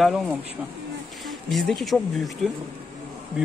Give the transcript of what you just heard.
Güzel olmamış mı? Bizdeki çok büyüktü.